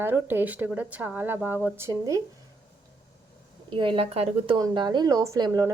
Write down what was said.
Taste కూడా చాలా బాగా వచ్చింది. ఇక ఇలా కరుగుతూ ఉండాలి, లో ఫ్లేమ్లోనే.